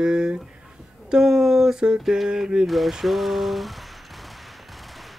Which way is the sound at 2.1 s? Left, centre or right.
Centre.